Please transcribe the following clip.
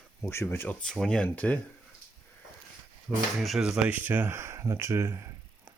Musi być odsłonięty. Tu również jest wejście, znaczy.